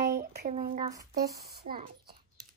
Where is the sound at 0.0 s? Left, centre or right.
Right.